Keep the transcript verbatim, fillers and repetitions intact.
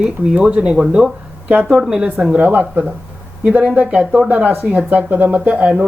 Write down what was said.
ವಿಯೋಜನೆಗೊಂಡು cathode ಮೇಲೆ ಸಂಗ್ರಹವಾಗ್ತದೆ. ಇದರಿಂದ ಕ್ಯಾಥೋಡ್ನ ರಾಶಿ ಹೆಚ್ಚಾಗ್ತದೆ ಮತ್ತು ಆ್ಯನೋಡ್.